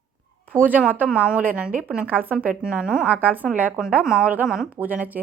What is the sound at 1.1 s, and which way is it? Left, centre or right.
Speech, centre.